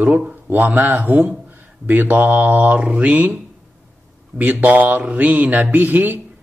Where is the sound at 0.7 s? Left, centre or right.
Right.